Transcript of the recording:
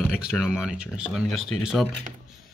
External monitor. So let me just take this up.